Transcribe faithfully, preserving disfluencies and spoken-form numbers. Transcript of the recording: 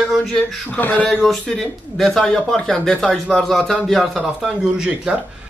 Önce şu kameraya göstereyim. Detay yaparken detaycılar zaten diğer taraftan görecekler.